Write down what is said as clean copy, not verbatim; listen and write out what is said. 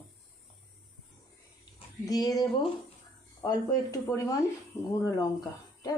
দিয়ে দেব অল্প একটু পরিমাণ গুঁড়ো লঙ্কা। এটা।